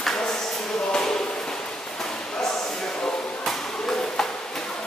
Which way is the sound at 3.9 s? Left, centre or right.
Centre.